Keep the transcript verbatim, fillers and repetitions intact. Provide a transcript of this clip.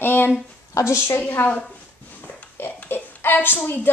And I'll just show you how it, it actually does.